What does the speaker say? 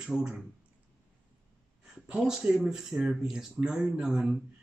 Children. Pulsed EMF therapy has no known